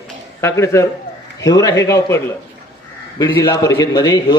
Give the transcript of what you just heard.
Kakade sir, Hivra हे गाव पडलं बीड जिल्हा परिषदमध्ये. हिवरा.